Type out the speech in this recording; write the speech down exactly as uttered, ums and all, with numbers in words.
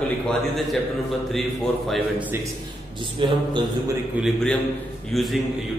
लिखवा दिए थे chapter number three, four, five and six, जिसमें हम consumer equilibrium using.